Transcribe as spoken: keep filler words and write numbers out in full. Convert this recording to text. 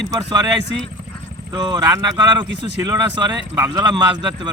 পর চরে আইছি, তো রান্না করারও কিছু ছিল না চরে, ভাবছিলাম মাছ ধরতে পারবো।